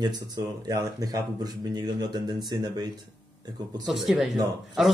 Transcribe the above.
Něco, co já nechápu, proč by někdo měl tendenci nebejt jako poctivý. Poctivý, že jo? No. A.